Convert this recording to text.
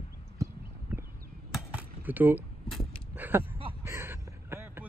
Poteau.